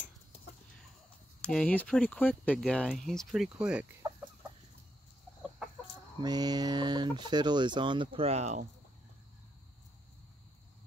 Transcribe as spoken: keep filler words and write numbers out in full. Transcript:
Yeah, he's pretty quick, big guy. He's pretty quick. Man, Fiddle is on the prowl.